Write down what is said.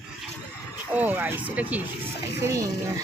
ও guys, এটা কি cycling?